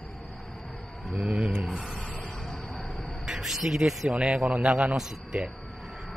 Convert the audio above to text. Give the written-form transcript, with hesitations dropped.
不思議ですよね、この長野市って。